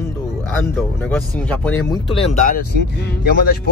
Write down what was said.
Ando, um negócio assim, um japonês muito lendário, assim. E é uma das